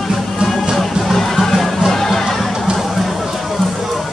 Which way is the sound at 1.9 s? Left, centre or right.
Centre.